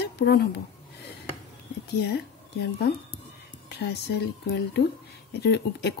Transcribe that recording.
পূৰণ হ'ব। এতিয়া কিমান পাম? Thrice L equal to এইটো।